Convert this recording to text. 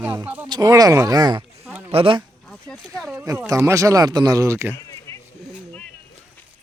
చూడాలి మరి. పదా, తమాషాలు ఆడుతున్నారు ఊరికే.